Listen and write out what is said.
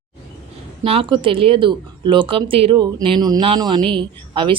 నాకు తెలియదు లోకం తీరు నేనున్నాను అని.